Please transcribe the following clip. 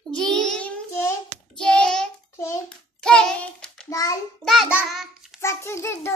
Jim, K, K, K, K, Dal, Da.